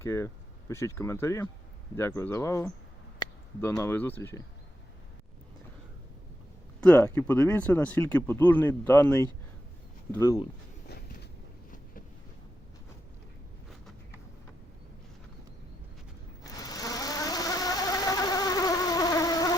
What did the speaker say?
Пишіть коментарі. Дякую за увагу. До нових зустрічей. Так, і подивіться, наскільки потужний даний двигун.